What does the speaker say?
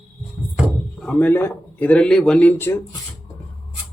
ಆಮೇಲೆ ಇದರಲ್ಲಿ 1 ಇಂಚ್.